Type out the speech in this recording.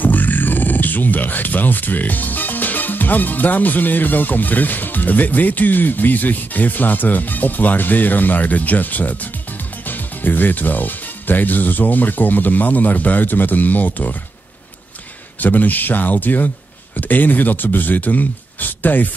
Zondag 12-2. Dames en heren, welkom terug. Weet u wie zich heeft laten opwaarderen naar de jetset? U weet wel, tijdens de zomer komen de mannen naar buiten met een motor. Ze hebben een sjaaltje, het enige dat ze bezitten, stijf.